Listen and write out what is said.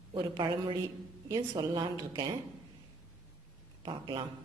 ஒரு பழமொழியும் சொல்லலான் இருக்கேன், பார்க்கலாம்.